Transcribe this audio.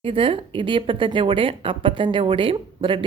ഇത് ഇടിയപ്പത്തിന്റെ കൂടെ അപ്പത്തിന്റെ കൂടെയും ബ്രെഡ്.